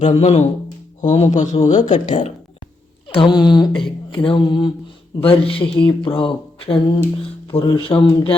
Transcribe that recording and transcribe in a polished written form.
బ్రహ్మను హోమ పశువుగా కట్టారు. తం యజ్ఞం బర్షి ప్రోక్షన్ పురుషం.